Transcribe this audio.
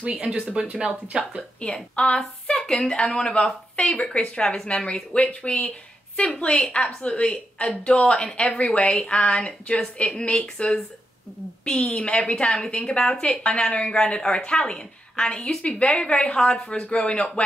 Sweet and just a bunch of melted chocolate. Yeah. Our second and one of our favourite Chris Travis memories, which we simply absolutely adore in every way, and just it makes us beam every time we think about it. My nana and granddad are Italian, and it used to be very, very hard for us growing up.